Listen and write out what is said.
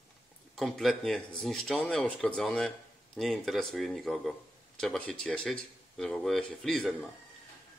Kompletnie zniszczone, uszkodzone, nie interesuje nikogo. Trzeba się cieszyć, że w ogóle się flizen ma.